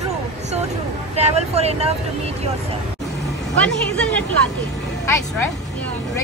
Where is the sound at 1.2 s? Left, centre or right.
Right.